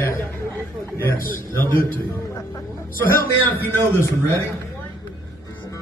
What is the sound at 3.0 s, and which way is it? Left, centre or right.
Speech, left.